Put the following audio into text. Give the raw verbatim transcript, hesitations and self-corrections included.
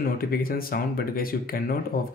Notification sound, but guys, you cannot off.